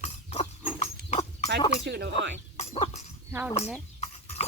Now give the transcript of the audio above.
ไปคือชื่อน้องอ้อย เฮานั่นแหละ